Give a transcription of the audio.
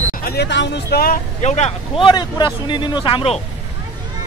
अलि यता आउनुहोस् त, एउटा थोरै कुरा सुनिदिनुहोस् हाम्रो।